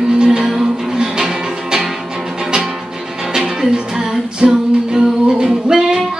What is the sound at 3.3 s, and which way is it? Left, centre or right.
Music, centre.